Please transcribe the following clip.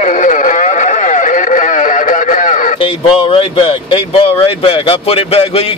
8 ball right back. 8 ball right back. I put it back where you